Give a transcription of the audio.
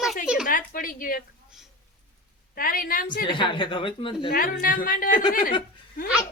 થઈ ગયું, દાંત પડી ગયું એક. તારે નામ છે ને? આને તો વચમાં જ તારું નામ માંડવાનું છે ને?